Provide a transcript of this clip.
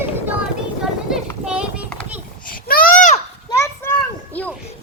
சொல்லுது ABCD. No, that's wrong. You.